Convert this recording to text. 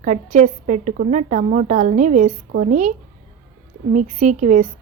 Cut చేసి పెట్టుకున్న టమోటాలని వేసుకొని మిక్సీకి.